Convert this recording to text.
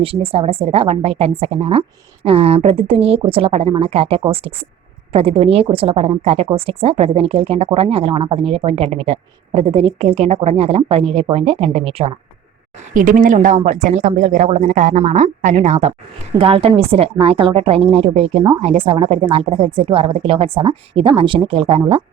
മനുഷ്യന്റെ ശ്രവണ സ്ഥിരത 1/10 സെക്കൻഡ് ആണ്. പ്രതിധ്വനിയെക്കുറിച്ചുള്ള പഠനമാണ് കാറ്റക്കോസ്റ്റിക്സ്. പ്രതിധ്വനിയെക്കുറിച്ചുള്ള പഠനം കാറ്റക്കോസ്റ്റിക്സ്. പ്രതിധ്വനി കേൾക്കേണ്ട കുറഞ്ഞ അകലമാണ് 17.2 മീറ്റർ. പ്രതിധ്വനി കേൾക്കേണ്ട കുറഞ്ഞ അകലം 17.2 മീറ്റർ ആണ്. ഇടിമിന്നൽ ഉണ്ടാവുമ്പോൾ ജനൽ കമ്പികൾ വിറകൊള്ളുന്നതിന് കാരണമാണ് അനുനാദം. ഗാൾട്ടൺ വിസിൽ നായ്ക്കളുടെ ട്രെയിനിങ്ങിനായിട്ട് ഉപയോഗിക്കുന്നു. അതിന്റെ ശ്രവണ പരിധി 40 hertz to 60 kilo hertz ആണ്. ഇത് മനുഷ്യന് കേൾക്കാനുള്ള